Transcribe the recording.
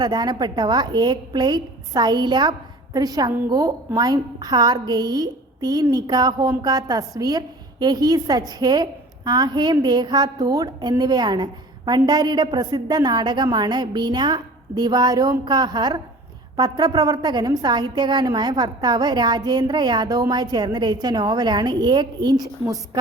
പ്രധാനപ്പെട്ടവ Ek plate, Scilab, Trishanku, my ഹാർ ഗയി, തീൻ നിക്കാഹോം കാ തസ്വീർ, യഹി such ഹേ, ആഹേം ദേഖാ തൂഡ് എന്നിവയാണ്. ഭണ്ഡാരിയുടെ പ്രസിദ്ധ നാടകമാണ് ബിനാ ദിവാരോം കാ ഹർ. പത്രപ്രവർത്തകനും സാഹിത്യകാരനുമായ ഭർത്താവ് രാജേന്ദ്ര യാദവുമായി ചേർന്ന് രചിച്ച നോവലാണ് ഏക് ഇഞ്ച്.